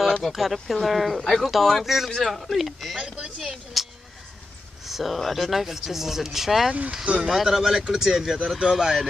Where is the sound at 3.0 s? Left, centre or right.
Right.